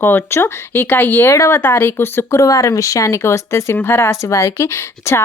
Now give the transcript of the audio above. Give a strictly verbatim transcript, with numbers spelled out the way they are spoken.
ఇక ఏడవ తారీఖు శుక్రవారం విషయానికి వస్తే సింహరాశి వారికి.